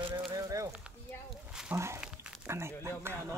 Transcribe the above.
เร็วเร็วเร็ว โอ๊ยอะไร เร็วแม่